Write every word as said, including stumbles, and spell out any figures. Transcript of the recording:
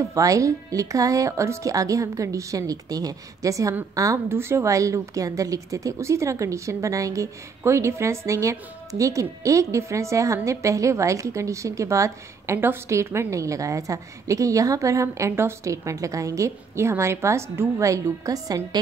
While लिखा है और उसके आगे हम कंडीशन लिखते हैं, जैसे हम आम दूसरे वाइल लूप के अंदर लिखते थे उसी तरह कंडीशन बनाएंगे, कोई डिफरेंस नहीं है। लेकिन एक डिफरेंस है, हमने पहले वाइल की कंडीशन के बाद end of statement नहीं लगाया था, लेकिन यहाँ पर हम end of statement लगाएंगे। ये हमारे पास do while loop का सिंटैक्स।